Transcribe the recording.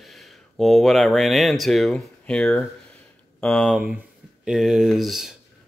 Well, what I ran into here is